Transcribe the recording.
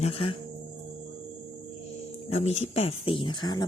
นะคะ เรามีที่84นะคะเรา